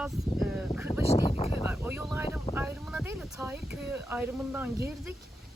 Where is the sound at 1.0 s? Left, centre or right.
Centre.